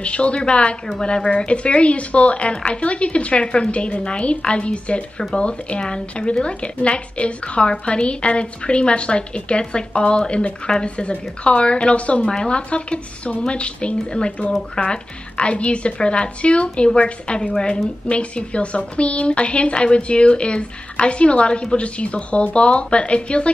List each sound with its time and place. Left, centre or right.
0.0 s a woman's voice: left